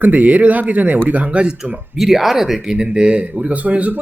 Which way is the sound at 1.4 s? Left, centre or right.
Centre.